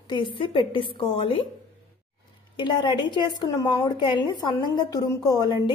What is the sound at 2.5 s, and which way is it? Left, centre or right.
A woman's voice, centre.